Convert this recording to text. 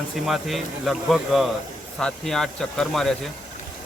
માંથી લગભગ 7થી 8 ચક્કર માર્યા છે.